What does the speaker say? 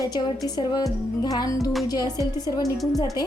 त्याच्यावरती सर्व घाण धूळ जे असेल ती सर्व निघून जाते.